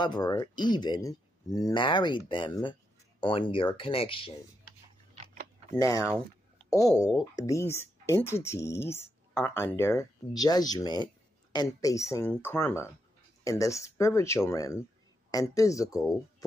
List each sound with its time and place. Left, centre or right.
0.0 s speech: centre
5.1 s a sound: right
5.9 s speech: centre